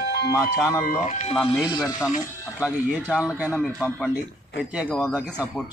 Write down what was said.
మా ఛానల్లో నా మెయిల్ పెడతాను, అట్లాగే ఏ ఛానల్కైనా మీరు పంపండి. ప్రత్యేక హోదాకి సపోర్ట్.